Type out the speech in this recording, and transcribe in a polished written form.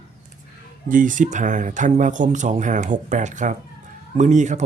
25 ธันวาคม 2568 ครับ มื้อนี้ครับ